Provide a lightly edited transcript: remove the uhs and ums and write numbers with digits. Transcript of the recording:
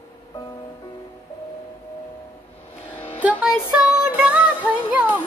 Tại sao đã thấy nhau?